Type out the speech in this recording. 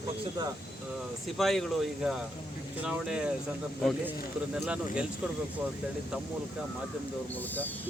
ಪಕ್ಷದ ಸಿಪಾಯಿಗಳು ಈಗ ಚುನಾವಣೆ ಸಂದರ್ಭದಲ್ಲಿ ಇವರನ್ನೆಲ್ಲಾನು ಗೆಲ್ಸ್ಕೊಡ್ಬೇಕು ಅಂತೇಳಿ ತಮ್ಮ ಮೂಲಕ, ಮಾಧ್ಯಮದವ್ರ ಮೂಲಕ.